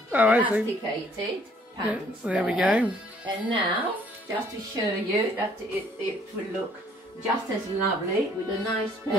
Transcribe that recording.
Oh, I see. Elasticated pants. Yeah, there we go. And now, just to show you that it will look just as lovely with a nice pair.